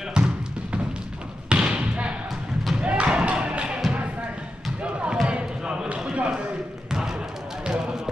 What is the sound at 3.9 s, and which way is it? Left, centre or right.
Basketball bounce, right.